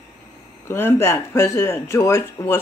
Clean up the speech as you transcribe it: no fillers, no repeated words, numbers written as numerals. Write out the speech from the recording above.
Glenn Beck, President George was